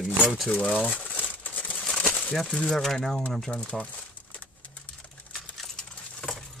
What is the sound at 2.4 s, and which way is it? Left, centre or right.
Speech, centre.